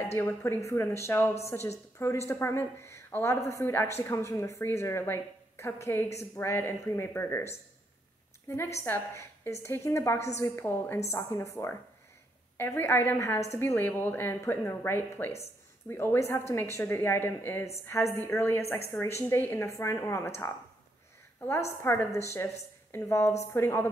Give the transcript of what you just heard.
Deal with putting food on the shelves, such as the produce department. A lot of the food actually comes from the freezer, like cupcakes, bread, and pre-made burgers. The next step is taking the boxes we pulled and stocking the floor. Every item has to be labeled and put in the right place. We always have to make sure that the item has the earliest expiration date in the front or on the top. The last part of the shifts involves putting all the